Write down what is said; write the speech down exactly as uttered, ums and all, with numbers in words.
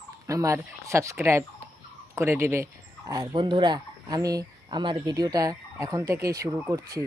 আমার সাবস্ক্রাইব করে দেবে। আর বন্ধুরা, আমি আমার ভিডিওটা এখন থেকেই শুরু করছি।